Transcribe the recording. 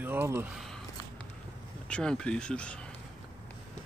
All the trim pieces.